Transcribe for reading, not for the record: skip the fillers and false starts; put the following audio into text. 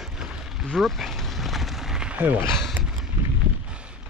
Et voilà.